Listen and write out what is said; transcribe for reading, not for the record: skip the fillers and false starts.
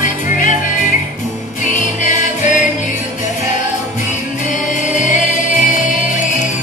Forever, we never knew the hell we made.